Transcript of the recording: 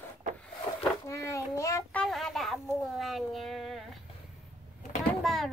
Nah, ini akan ada bunganya. Kan baru.